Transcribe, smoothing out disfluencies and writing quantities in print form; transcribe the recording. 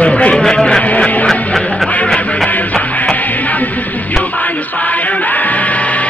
Wherever there's a hang-up, you'll find a Spider-Man.